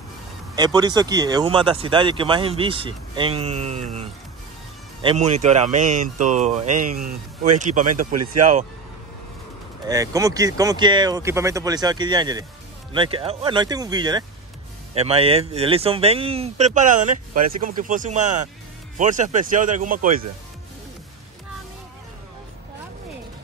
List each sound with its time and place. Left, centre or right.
0.6 s speech: centre
7.9 s speech: right
9.8 s speech: centre